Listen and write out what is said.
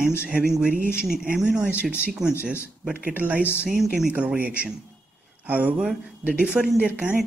Having variation in amino acid sequences but catalyze same chemical reaction. However, they differ in their kinetic.